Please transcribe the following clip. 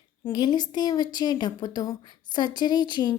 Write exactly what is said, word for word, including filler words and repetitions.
గెలిస్తే వచ్చే డబ్బుతో సర్జరీ చేయించు.